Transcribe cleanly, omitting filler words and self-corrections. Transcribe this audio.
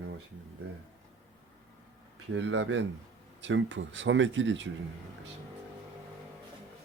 옷인데 피엘라벤 점프 소매 길이 줄이는 것입니다.